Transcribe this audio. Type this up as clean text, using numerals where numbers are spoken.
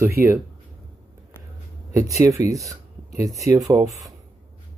So here HCF is HCF of